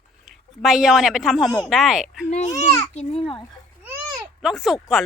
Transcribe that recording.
ใบยอเนี่ยไปทำห่อหมกได้ แม่ดึงกินให้หน่อย ต้องสุกก่อน